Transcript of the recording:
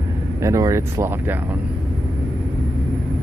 And or it's locked down.